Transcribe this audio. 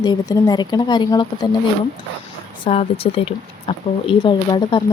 ദൈവത്തിന് നിരക്കണ കാര്യങ്ങളൊക്കെ തന്നെ ദൈവം സാധിച്ചു തരും. അപ്പോൾ ഈ വഴിപാട് പറഞ്ഞ.